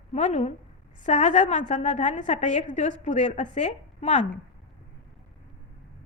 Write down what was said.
म्हणून 6000 माणसांना धान्यसाठा एक्स दिवस पुरेल असे मानू.